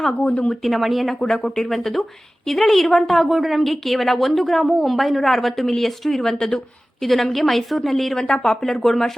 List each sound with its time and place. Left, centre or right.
0.2 s speech: left
0.6 s a woman's voice: centre
1.3 s a woman's voice: centre